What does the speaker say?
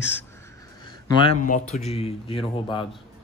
Não é moto de dinheiro roubado.